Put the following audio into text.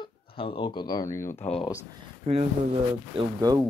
Oh god, I don't even know what the hell it was. Who knows how it'll go?